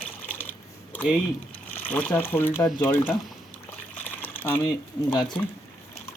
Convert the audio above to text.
এই পচা খোলটার জলটা আমি গাছে।